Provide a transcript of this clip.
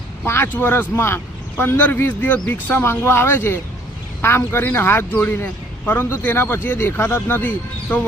5 વર્ષમાં 15-20 દિવસ ભિક્ષા માંગવા આવે છે આમ કરીને હાથ જોડીને, પરંતુ તેના પછી એ દેખાતા જ નથી. તો.